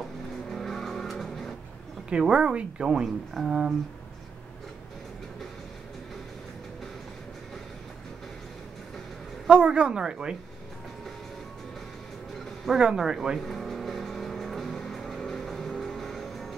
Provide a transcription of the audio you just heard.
Okay, where are we going? Oh, we're going the right way. We're going the right way.